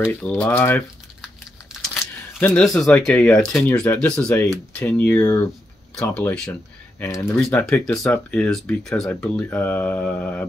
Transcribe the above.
Live. Then this is like a 10 years. This is a 10-year compilation. And the reason I picked this up is because I believe